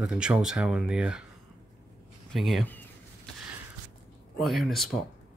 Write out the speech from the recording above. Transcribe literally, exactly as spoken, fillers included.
The control tower and the uh, thing here. Right here in this spot.